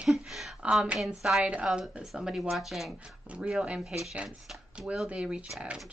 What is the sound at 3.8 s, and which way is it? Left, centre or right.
Speech, centre.